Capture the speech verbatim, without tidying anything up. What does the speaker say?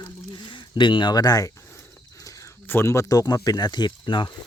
ดึงเอาก็ได้ ฝนบ่ตกมาเป็นอาทิตย์เนาะ